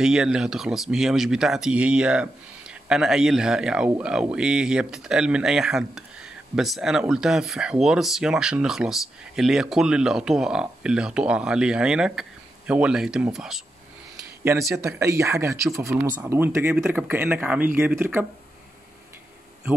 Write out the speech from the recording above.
هي اللي هتخلص، هي مش بتاعتي، هي أنا قايلها أو إيه، هي بتتقال من اي حد، بس أنا قلتها في حوار الصيانة عشان نخلص، اللي هي كل اللي هتقع عليه عينك هو اللي هيتم فحصه. يعني سيادتك اي حاجة هتشوفها في المصعد وانت جاي بتركب كأنك عميل جاي بتركب.